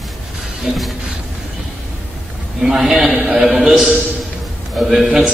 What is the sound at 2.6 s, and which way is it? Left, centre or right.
A man's voice, centre.